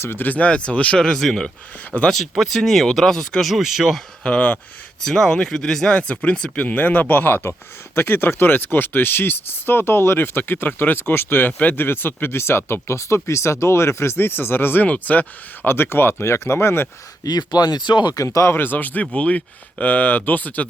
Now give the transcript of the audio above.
Відрізняється лише резиною. Значить, по ціні одразу скажу, що ціна у них відрізняється, в принципі, не набагато. Такий тракторець коштує 6100 доларів, такий тракторець коштує 5950, тобто 150 доларів різниця за резину — це адекватно, як на мене. І в плані цього кентаври завжди були досить.